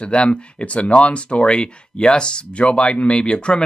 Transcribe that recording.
To them, it's a non-story. Yes, Joe Biden may be a criminal.